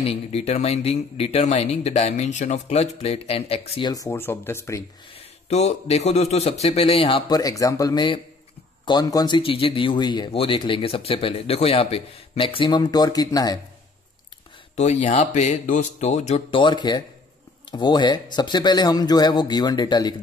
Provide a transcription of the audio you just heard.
Determining the dimension of clutch plate and axial force of the spring. तो देखो दोस्तों, सबसे पहले यहाँ पर एग्जाम्पल में कौन कौन सी चीजें दी हुई है वो देख लेंगे। सबसे पहले देखो यहाँ पे मैक्सिमम टॉर्क कितना है, तो यहाँ पे दोस्तों जो टॉर्क है वो है, सबसे पहले हम जो है वो गिवन डेटा लिख।